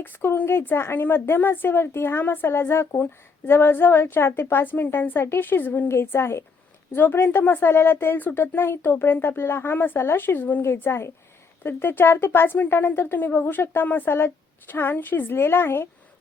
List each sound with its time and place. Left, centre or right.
0.0 s a woman's voice: left
5.9 s a woman's voice: left